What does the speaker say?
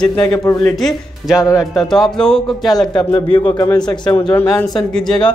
जीतने की प्रोबेबिलिटी ज़्यादा लगता है। तो आप लोगों को क्या लगता है, अपने व्यू को कमेंट सेक्शन में जो मेंशन कीजिएगा।